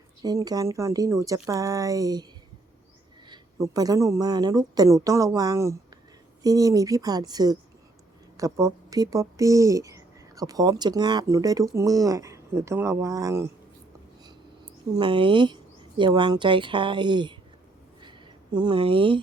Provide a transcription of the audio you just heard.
เล่นกันก่อนที่หนูจะไป หนูไปแล้วหนูมานะลูก แต่หนูต้องระวัง ที่นี่มีพี่ผ่านศึก กับพี่ป๊อปปี้เขาพร้อมจะงาบหนูได้ทุกเมื่อ หนูต้องระวัง รู้ไหม อย่าวางใจใคร รู้ไหม